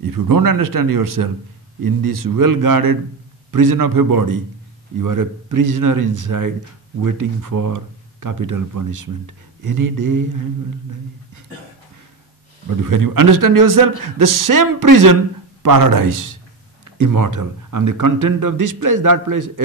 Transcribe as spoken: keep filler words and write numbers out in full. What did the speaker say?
If you don't understand yourself, in this well-guarded prison of a body, you are a prisoner inside waiting for capital punishment. Any day I will die. But when you understand yourself, the same prison, paradise, immortal. And the content of this place, that place,